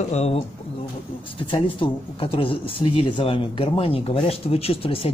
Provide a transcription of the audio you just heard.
Специалисты, которые следили за вами в Германии, говорят, что вы чувствовали себя